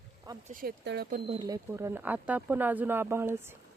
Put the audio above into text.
आमचं शेततळं पण भरलंय पूर्ण. आता पण अजून आभाळच.